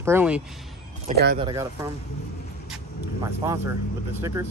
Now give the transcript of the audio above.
Apparently, the guy that I got it from, my sponsor with the stickers.